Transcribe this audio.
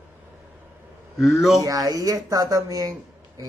Y ahí está también.